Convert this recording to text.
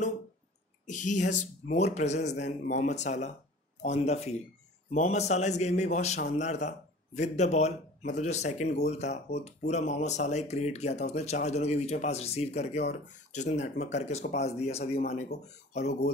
He has more presence than Mohamed Salah on the field. Mohamed Salah इस game में बहुत शानदार था with the ball, मतलब जो सेकंड गोल था वो पूरा मोहम्मद सालाह ही क्रिएट किया था उसने, चार जनों के बीच में पास रिसीव करके और जिसने नेटवर्क करके उसको पास दिया सादियो माने को, और वो गोल।